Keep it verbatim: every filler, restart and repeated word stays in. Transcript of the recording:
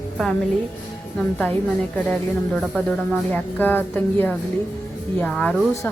Family, ನಮ್ಮ ತಾಯಿ ಮನೆ ಕಡೆ ಆಗಲಿ, ನಮ್ಮ ದೊಡ್ಡಪ್ಪ ದೊಡ್ಡಮ್ಮ ಆಗಲಿ, ಅಕ್ಕ ತಂಗಿ ಆಗಲಿ, ಯಾರೂ ಸಹ.